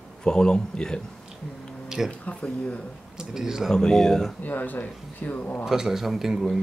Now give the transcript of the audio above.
For how long it had? Here. Half a year. It is like Half a year. Yeah, it's like here, wow. Feels like something growing.